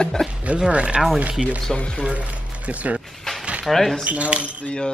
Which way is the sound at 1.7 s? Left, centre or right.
Left.